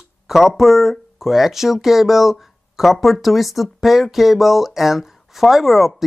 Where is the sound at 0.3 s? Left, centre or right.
Centre.